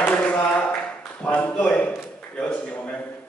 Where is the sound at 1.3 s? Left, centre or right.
Centre.